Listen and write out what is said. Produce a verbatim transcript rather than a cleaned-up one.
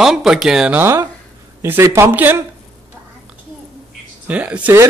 Pumpkin, huh? You say pumpkin? Pumpkin. Yeah, say it.